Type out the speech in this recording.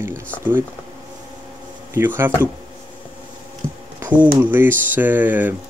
Let's do it. You have to pull this